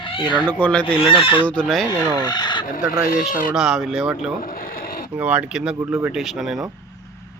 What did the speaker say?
ఈ రెండు కోళ్ళు అయితే ఇల్లునే పొదుగుతున్నాయి. నేను ఎంత ట్రై చేసినా కూడా అవి లేవట్లేవు. ఇంకా వాటి కింద గుడ్లు పెట్టేసిన నేను.